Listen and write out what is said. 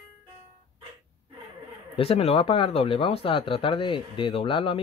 Ese me lo va a pagar doble. Vamos a tratar de doblarlo, amigos.